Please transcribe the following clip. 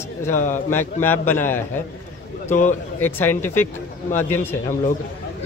Map बनाया है, तो एक साइंटिफिक माध्यम से हम लोग।